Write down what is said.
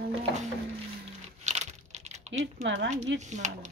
Yırtma lan, yırtma.